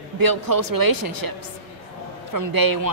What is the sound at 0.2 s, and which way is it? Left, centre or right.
A woman's voice, right.